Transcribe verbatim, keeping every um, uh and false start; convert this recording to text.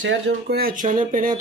Share जरूर करें, channel पर नए।